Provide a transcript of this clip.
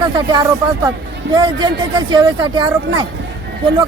साठी आरोप असतात, हे जनतेच्या सेवेसाठी आरोप नाही. हे लोक.